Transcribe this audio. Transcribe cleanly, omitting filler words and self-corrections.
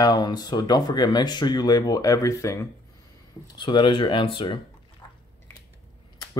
So don't forget, make sure you label everything. So that is your answer.